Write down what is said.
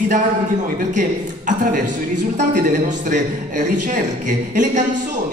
Fidarvi di noi, perché attraverso i risultati delle nostre ricerche e le canzoni.